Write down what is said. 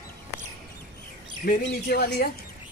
मेरी नीचे वाली है।